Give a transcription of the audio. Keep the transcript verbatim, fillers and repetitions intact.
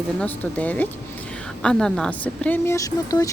дев'яносто дев'ять. Ананаси премія шматочки.